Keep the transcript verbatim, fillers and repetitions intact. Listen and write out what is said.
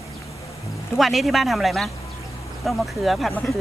ทุกวันนี้ที่บ้านทำอะไรมา ต้มมะเขือผัดมะเขือ